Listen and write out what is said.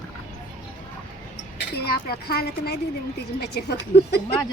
ते आपल्या खायला तर नाही देऊ दे मग त्याची मज्जा बघ. माझ्या.